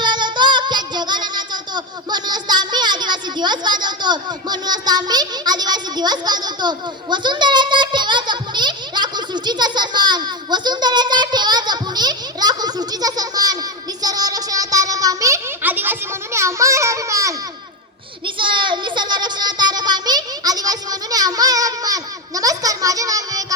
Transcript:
वाजवतो, अख्ख्या जगाला नाचवतो. म्हणूनच तर आम्ही आदिवासी दिवस गाजवतो, म्हणूनच तर आम्ही आदिवासी दिवस गाजवतो. वसुंधरेचा ठेवा जपुनी राखू सृष्टीचा सन्मान, वसुंधरेचा ठेवा जपुनी राखू सृष्टीचा सन्मान. निसर्ग रक्षणा तारक आम्ही आदिवासी म्हणून आम्हा आहे अभिमान. निसर्ग रक्षणा तारक आम्ही आदिवासी म्हणून आम्हा आहे अभिमान. नमस्कार, माझे नाव विवेक.